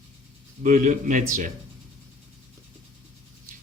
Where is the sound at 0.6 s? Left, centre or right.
Right.